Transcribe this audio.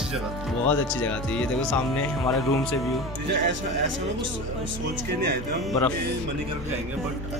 बहुत अच्छी जगह थी। ये देखो सामने हमारे रूम से व्यू। ऐसा ना कुछ सोच के नहीं आए थे हम, बर्फ। मणिकरण जाएंगे, बट।